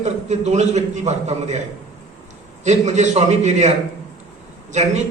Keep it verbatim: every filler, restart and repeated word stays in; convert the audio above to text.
तर ते दोनच व्यक्ती भारतामध्ये आहेत. एक म्हणजे स्वामी पेरियार, ज्यांनी.